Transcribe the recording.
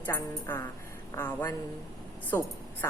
จันทร์ วันศุกร์เสา